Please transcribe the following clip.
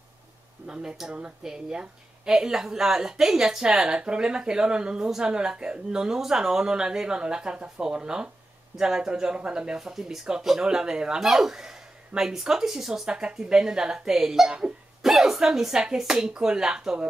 Ma mettere una teglia? E la teglia c'era, il problema è che loro non usano o non avevano la carta forno. Già l'altro giorno quando abbiamo fatto i biscotti non l'avevano. Ma i biscotti si sono staccati bene dalla teglia. Questa mi sa che si è incollato.